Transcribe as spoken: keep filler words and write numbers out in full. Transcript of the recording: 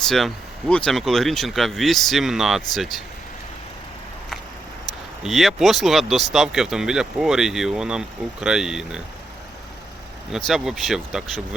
Вулиця Миколи Грінченка, вісімнадцять. Є послуга доставки автомобіля по регіонам України. Ну, це б взагалі так, щоб.